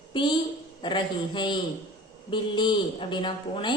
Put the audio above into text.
B ரஹி high. பில்லி அப்படின்னா பூனை.